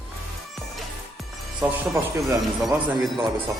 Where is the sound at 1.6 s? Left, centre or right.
Centre.